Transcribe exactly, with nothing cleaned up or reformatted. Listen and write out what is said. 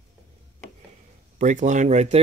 Brake line right there.